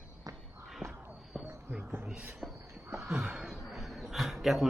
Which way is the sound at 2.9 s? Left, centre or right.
Centre.